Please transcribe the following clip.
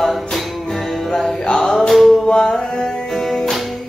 จริงอะไรเอาไว้